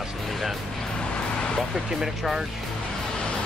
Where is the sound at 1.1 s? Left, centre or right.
Left.